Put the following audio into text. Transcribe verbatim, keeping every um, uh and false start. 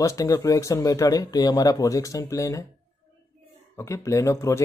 First angle projection method है, तो ये हमारा प्रोजेक्शन प्लेन है, okay, plane of project.